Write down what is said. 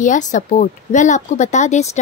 किया support. Well, आपको बता दें,